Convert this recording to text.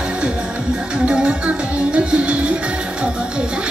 出会いはあの雨の日、思えば。